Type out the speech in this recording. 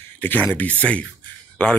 To kind of be safe. A lot of